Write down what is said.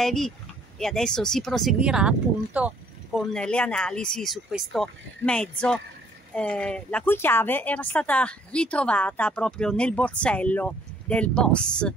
E adesso si proseguirà appunto con le analisi su questo mezzo, la cui chiave era stata ritrovata proprio nel borsello del boss.